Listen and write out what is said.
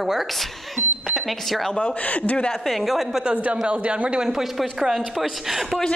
Works. That makes your elbow do that thing. Go ahead and put those dumbbells down. We're doing push, push, crunch, push, push.